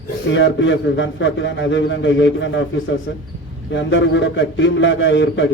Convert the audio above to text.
CRPF 141, అదేవిధంగా 81 officers అందరూ కూడా ఒక టీం లాగా ఏర్పడి.